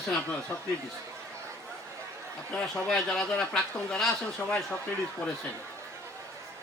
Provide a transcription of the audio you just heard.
আপনারা সক্রেটিস, আপনারা সবাই যারা যারা প্রাক্তন যারা আছেন সবাই সক্রেটিস পড়েছেন।